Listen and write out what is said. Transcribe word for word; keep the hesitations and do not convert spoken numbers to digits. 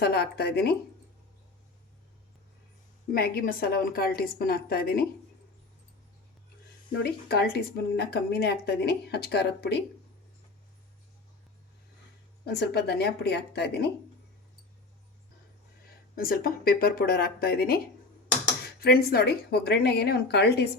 ಮಸಾಲ ಹಾಕ್ತಾಯಿದ್ದೀನಿ. ಮ್ಯಾಗಿ ಮಸಾಲ ಒಂದು ಕಾಲು tea spoon ಹಾಕ್ತಾಯಿದ್ದೀನಿ. ನೋಡಿ, ಕಾಲು ಟೀ ಸ್ಪೂನ್ನ ಕಮ್ಮಿನೇ ಹಾಕ್ತಾಯಿದ್ದೀನಿ. ಅಚ್ಕಾರದ ಪುಡಿ, ಒಂದು ಸ್ವಲ್ಪ ಧನಿಯಾ ಪುಡಿ ಹಾಕ್ತಾಯಿದ್ದೀನಿ. ಒಂದು ಸ್ವಲ್ಪ ಪೆಪ್ಪರ್ ಪೌಡರ್ ಹಾಕ್ತಾಯಿದ್ದೀನಿ. ಫ್ರೆಂಡ್ಸ್ ನೋಡಿ, ಒಗ್ಗರಣೆಗೇನೆ ಒಂದು ಕಾಲು ಟೀ.